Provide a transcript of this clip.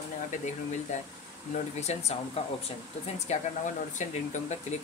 यहाँ पे देखने को मिलता है नोटिफिकेशन साउंड का ऑप्शन। तो फ्रेंड्स क्या करना होगा, नोटिफिकेशन रिंगटोन पर क्लिक।